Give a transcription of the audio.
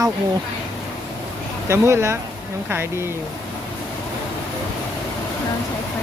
6 โมง จะมืดแล้ว ยังขายดีอยู่ เราใช้ไฟ